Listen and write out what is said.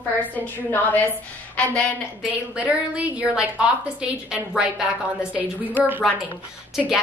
First and True Novice, and then they literally, you're like off the stage and right back on the stage. We were running to get